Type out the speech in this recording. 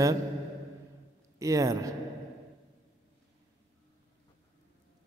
Air.